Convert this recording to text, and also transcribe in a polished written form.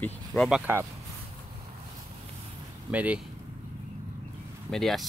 Bi rubber cap mede.